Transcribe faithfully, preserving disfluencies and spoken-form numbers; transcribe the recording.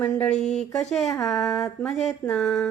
मंडळी, कसे आहात? मजेत ना?